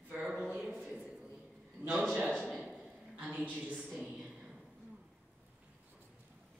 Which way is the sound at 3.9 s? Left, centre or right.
Centre.